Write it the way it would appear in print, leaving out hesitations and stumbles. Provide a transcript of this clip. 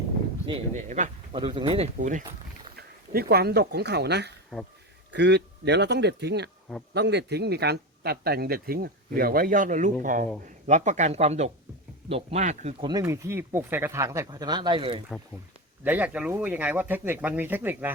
นี่นี่เห็นปะมาดูตรงนี้นี่ปูนี่ นี่ความดกของเขานะ ครับ คือเดี๋ยวเราต้องเด็ดทิ้งอ่ะ ครับ ต้องเด็ดทิ้งมีการตัดแต่งเด็ดทิ้งเหลือไว้ยอดละลูกพอ รับประกันความดก ดกมากคือคนไม่มีที่ปลูกใส่กระถางใส่ภาชนะได้เลย ครับผม เดี๋ยวอยากจะรู้ยังไงว่าเทคนิคมันมีเทคนิคนะ